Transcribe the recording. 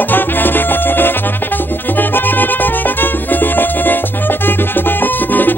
(no speech)